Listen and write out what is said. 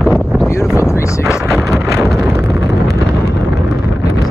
Beautiful 360.